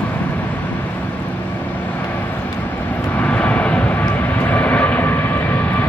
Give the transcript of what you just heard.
(no speech)